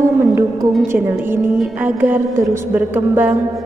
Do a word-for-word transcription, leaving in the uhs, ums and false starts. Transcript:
Mendukung channel ini agar terus berkembang.